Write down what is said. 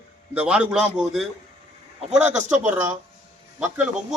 இந்த வார்டுக்குள்ளாம் போகுது. அவ்வளோ கஷ்டப்படுறோம் மக்கள். ஒவ்வொரு.